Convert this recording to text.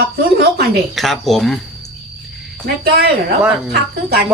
อก06กันเด็ ครับผม แม่จ้อยเราก็คักคือกัน